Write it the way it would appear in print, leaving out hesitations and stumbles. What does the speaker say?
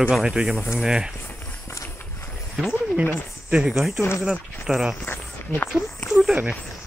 歩かないといけませんね。夜になって街灯なくなったら、もうツルツルだよね。